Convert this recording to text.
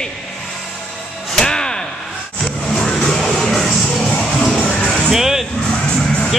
9. Good.